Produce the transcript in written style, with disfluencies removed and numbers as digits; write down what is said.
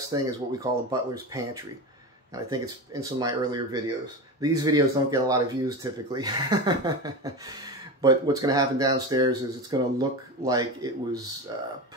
Thing is what we call a butler's pantry. And I think it's in some of my earlier videos. These videos don't get a lot of views typically. But what's going to happen downstairs is it's going to look like it was